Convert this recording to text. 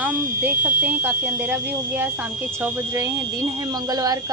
हम देख सकते हैं काफ़ी अंधेरा भी हो गया, शाम के 6 बज रहे हैं, दिन है मंगलवार का।